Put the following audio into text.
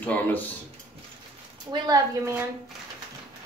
Thomas. We love you, man.